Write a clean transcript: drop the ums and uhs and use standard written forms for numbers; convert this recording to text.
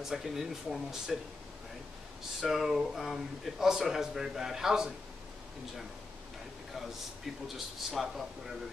It's like an informal city, right? So it also has very bad housing in general, right? Because people just slap up whatever.